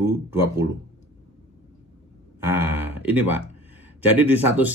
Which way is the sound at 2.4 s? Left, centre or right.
Centre.